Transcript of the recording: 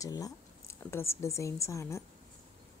Dress ഡിസൈൻസാണ്.